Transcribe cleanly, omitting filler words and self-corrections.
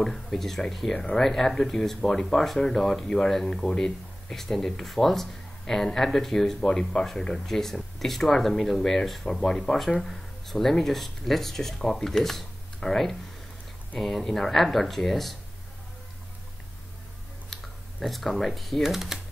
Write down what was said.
Which is right here. All right, app.use bodyParser.url encoded extended to false and app.use bodyParser.json. These two are the middlewares for bodyParser. So let's just copy this. All right, and in our app.js, let's come right here.